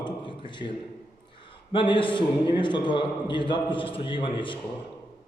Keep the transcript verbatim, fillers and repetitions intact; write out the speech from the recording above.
Наступних причин. У мене є сумніви щодо дієздатності судді Іваницького.